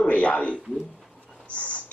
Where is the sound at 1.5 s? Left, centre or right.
Left.